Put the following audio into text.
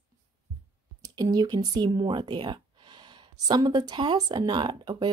And you can see more there. Some of the tasks are not available.